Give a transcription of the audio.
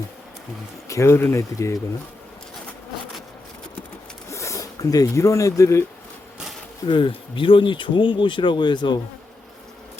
게으른 애들이에요, 이거는. 근데 이런 애들을 밀원이 좋은 곳이라고 해서.